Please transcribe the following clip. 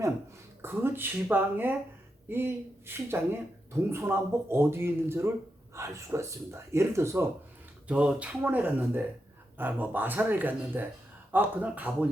그 지방의 이 시장이 동서남북 어디에 있는지를 알 수가 있습니다. 예를 들어서 저 창원에 갔는데, 뭐 마산에 갔는데, 그날 가보니까.